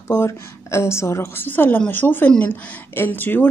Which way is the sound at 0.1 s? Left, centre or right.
Left.